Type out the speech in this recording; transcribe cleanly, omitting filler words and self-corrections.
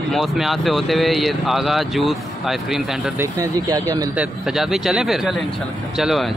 मौसमियात से होते हुए ये आगा juice ice cream centre देखते हैं जी क्या क्या मिलता है। सजाद भाई चलें फिर? चलें इंशाअल्लाह। चलो।